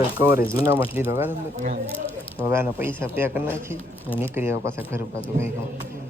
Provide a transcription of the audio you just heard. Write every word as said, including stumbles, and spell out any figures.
Cover જૂનામાં જ લીધો કા તમને? તો હવે આના પૈસા પે કરી નાખી અને નીકળી હવે પાછા ઘર પાછું કઈ.